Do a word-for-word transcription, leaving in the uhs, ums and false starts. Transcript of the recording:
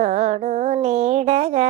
తోడు నీడగా.